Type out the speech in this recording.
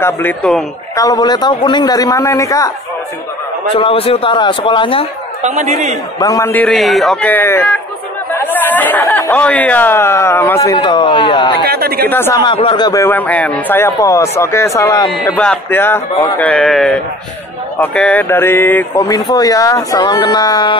Belitung. Kalau boleh tahu kuning dari mana ini, Kak? Sulawesi Utara. Sekolahnya? Bank Mandiri. Bank Mandiri. Oke. Oh iya, Mas Minto, iya. Kita sama keluarga BUMN. Saya pos. Oke, salam hebat ya. Oke. Oke, dari Kominfo ya. Salam kenal.